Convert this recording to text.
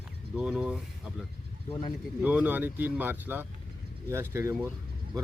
2 आपलं 2 आणि 3. 2 आणि 3 मार्चला या स्टेडियमवर.